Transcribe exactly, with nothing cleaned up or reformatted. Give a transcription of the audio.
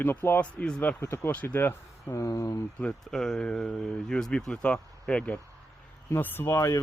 Пінопласт, і зверху також йде плит, U S B плита Егер. На сваї.